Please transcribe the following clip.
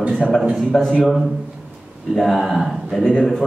Con esa participación, la ley de reforma.